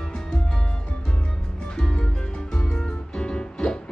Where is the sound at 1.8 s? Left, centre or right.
Centre.